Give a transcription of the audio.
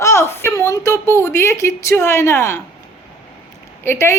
Of মন্তব্য উদিয়ে কিচ্ছু হয় না, এটাই।